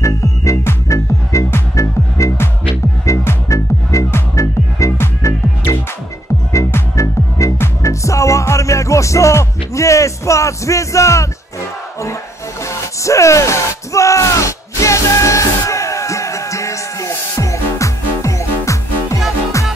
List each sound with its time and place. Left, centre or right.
0.0 s music: left
12.6 s music: left